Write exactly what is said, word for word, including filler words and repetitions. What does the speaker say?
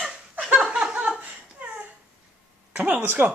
Come on, let's go.